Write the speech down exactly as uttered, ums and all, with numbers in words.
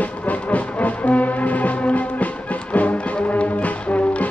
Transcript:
(no speech)